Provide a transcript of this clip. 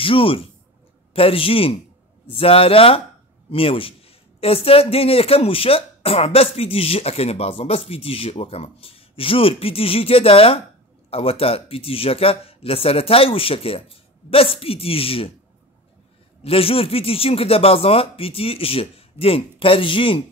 ژوور، پەرژین، زارا، مێوژ. ئێستا دێنە یەکەم وشە، بەس پیتی ژ ئەکەینە بازڵ، بەس پیتی ژ وەکەمە. ژوور پیتی ژی تێدایە، ئەوەتا پیتی ژەکە لە سەرەتای وشەکەیە، بەس پیتی ژ. لە ژوور پیتی چیم کردە بازنەوە؟ پیتی ژ. دێن پەرژین.